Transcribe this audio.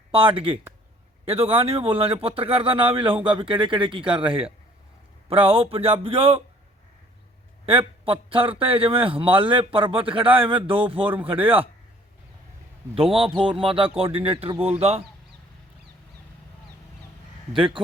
پاٹ گئے۔ ایہہ توں گانہہ نہیں میں بولنا، جو پترکار دا نام وی لہوں گا وی کیہڑے کیہڑے کی کر رہے آ۔ بھراؤ پنجابیو، ایہہ پتھر تے جیویں ہمالے پربت کھڑا، ایویں دو فورم کھڑے آ۔ دوواں فورماں دا کوآرڈینیٹر بولدا۔ دیکھو۔